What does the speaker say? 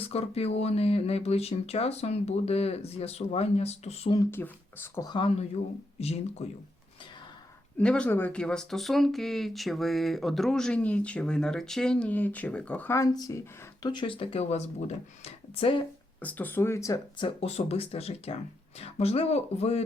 Скорпіони, найближчим часом буде з'ясування стосунків з коханою жінкою. Неважливо, які у вас стосунки, чи ви одружені, чи ви наречені, чи ви коханці. Тут щось таке у вас буде. Це стосується, це особисте життя. Можливо, ви